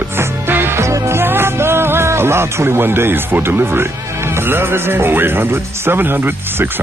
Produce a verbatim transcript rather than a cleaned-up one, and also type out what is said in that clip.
Allow twenty-one days for delivery. Love is in oh eight hundred, seven hundred, six hundred.